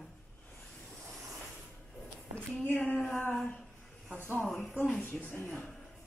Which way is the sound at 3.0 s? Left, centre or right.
Left.